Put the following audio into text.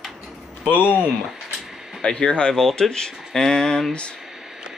Boom! I hear high voltage, and